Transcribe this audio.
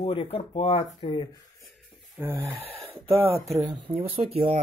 Карпаты, Татры, невысокие.